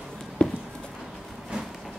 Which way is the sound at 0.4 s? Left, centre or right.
Left.